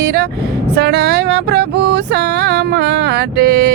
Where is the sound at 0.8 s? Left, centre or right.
Right.